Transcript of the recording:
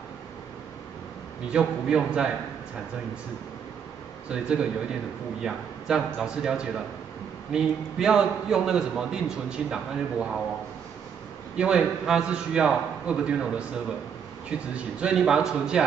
你就不用再产生一次。所以这个有一点点不一样，这样老师了解了。你不要用那个什么另存新档，那就不好哦，因为它是需要 Webduino 的 server 去执行，所以你把它存下来。